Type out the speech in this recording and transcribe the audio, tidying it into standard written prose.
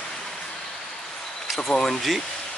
شوفوا وين تجي.